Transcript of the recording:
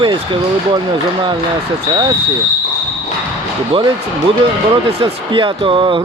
Європейської волейбольної зональної асоціації і буде боротися з п'ятого.